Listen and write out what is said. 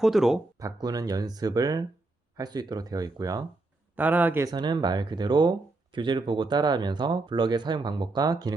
코드로 바꾸는 연습을 할 수 있도록 되어 있고요. 따라하기에서는 말 그대로 교재를 보고 따라하면서 블럭의 사용 방법과 기능